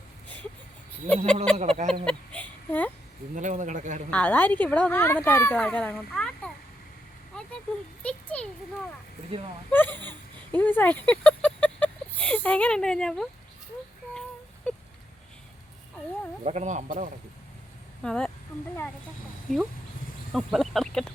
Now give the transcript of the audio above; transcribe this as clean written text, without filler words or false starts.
ഇന്നലെ ഇവിടെ ഒന്ന് കിടക്കായിരുന്നു. ഏ? ഇന്നലെ ഒന്ന് കിടക്കായിരുന്നു. അതായിരിക്കും ഇവിടെ വന്ന് കിടന്നിട്ടായിരിക്കും ആൾക്കാർ അങ്ങോട്ട്. പിടിച്ചിരുന്നോളാം. ഈ സൈഡ് എങ്ങനെയുണ്ട് കഴിഞ്ഞപ്പോ? ഇവിടെ കിടന്നു അമ്പലം അടക്കും. അതെ. അയ്യോ, അമ്പലം അടക്കട്ടെ.